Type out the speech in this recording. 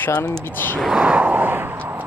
Kavşağının bitişi.